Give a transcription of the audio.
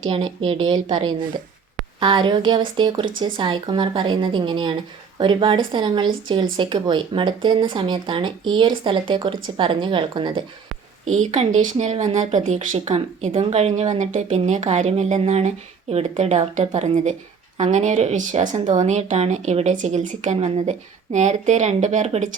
പറ്റിയാണ് വീഡിയോയിൽ പറയുന്നത്. ആരോഗ്യാവസ്ഥയെക്കുറിച്ച് സായ്കുമാർ പറയുന്നത് ഇങ്ങനെയാണ്. ഒരുപാട് സ്ഥലങ്ങളിൽ ചികിത്സയ്ക്ക് പോയി മടുത്തിരുന്ന സമയത്താണ് ഈയൊരു സ്ഥലത്തെക്കുറിച്ച് പറഞ്ഞു കേൾക്കുന്നത്. ഈ കണ്ടീഷനിൽ വന്നാൽ പ്രതീക്ഷിക്കാം, ഇതും കഴിഞ്ഞ് വന്നിട്ട് പിന്നെ കാര്യമില്ലെന്നാണ് ഇവിടുത്തെ ഡോക്ടർ പറഞ്ഞത്. അങ്ങനെയൊരു വിശ്വാസം തോന്നിയിട്ടാണ് ഇവിടെ ചികിത്സിക്കാൻ വന്നത്. നേരത്തെ രണ്ടു പേർ പിടിച്ച.